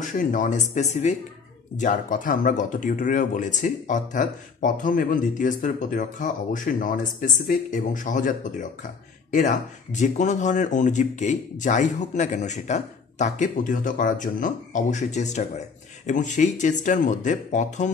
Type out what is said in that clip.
অবশ্যই non specific, যার কথা আমরা গত টিউটোরিয়ালে বলেছি, অর্থাৎ প্রথম এবং দ্বিতীয় স্তরের প্রতিরক্ষা অবশ্যই নন স্পেসিফিক এবং সহজাত প্রতিরক্ষা। এরা যে কোনো ধরনের অণুজীবকেই যাই হোক না কেন সেটা তাকে প্রতিহত করার জন্য অবশ্যই চেষ্টা করে এবং সেই চেষ্টার মধ্যে প্রথম